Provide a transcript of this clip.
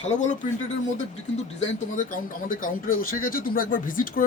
ভালো ভালো প্রিন্টেডের মধ্যে কিন্তু ডিজাইন তোমাদের আমাদের কাউন্টারে এসে গেছে, তোমরা একবার ভিজিট করে।